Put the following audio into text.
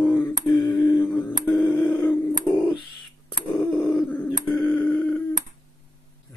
Помоги мне, Господи.